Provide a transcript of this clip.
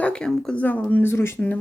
Так, я вам казала, незручно не.